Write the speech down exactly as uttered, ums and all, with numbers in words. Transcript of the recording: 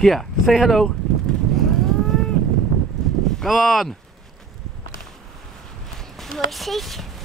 Yeah, say hello. Go on. Må jeg se?